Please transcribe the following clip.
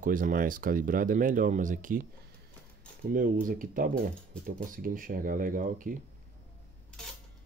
Coisa mais calibrada é melhor, mas aqui, pro meu uso aqui tá bom. Eu tô conseguindo enxergar legal aqui.